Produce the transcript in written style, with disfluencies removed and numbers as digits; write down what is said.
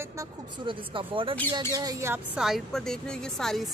इतना खूबसूरत इसका बॉर्डर दिया गया है। ये आप साइड पर देख रहे हो, ये सारी।